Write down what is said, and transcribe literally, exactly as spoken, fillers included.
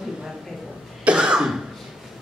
People have to pay for.